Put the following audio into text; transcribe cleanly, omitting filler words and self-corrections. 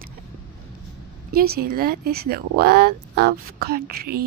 New Zealand is the one of country.